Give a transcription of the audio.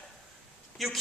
You